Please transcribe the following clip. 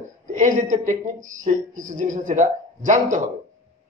এই জাতীয় টেকনিক, সেই কিছু জিনিস আছে, এটা জানতে হবে।